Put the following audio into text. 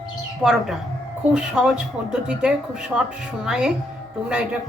পরোটা। খুব সহজ পদ্ধতিতে, খুব শর্ট সময়ে তোমরা এটা।